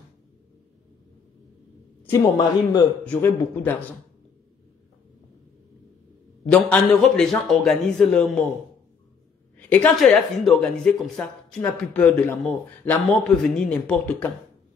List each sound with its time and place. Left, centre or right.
2.1 s speech: centre
6.5 s speech: centre
9.6 s speech: centre